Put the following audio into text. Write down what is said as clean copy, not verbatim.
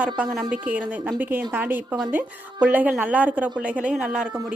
இருப்பாங்க நம்பிக்கை இருந்து, நம்பிக்கையை தாண்டி இப்போ வந்து பிள்ளைகள் நல்லா இருக்கிற பிள்ளைகளையும் நல்லா இருக்க முடியும்.